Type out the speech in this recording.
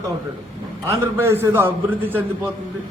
ఉంటాడు. ఆంధ్రప్రదేశ్ ఏదో అభివృద్ధి చెందిపోతుంది.